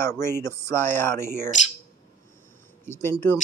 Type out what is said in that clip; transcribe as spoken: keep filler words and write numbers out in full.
About ready to fly out of here. He's been doing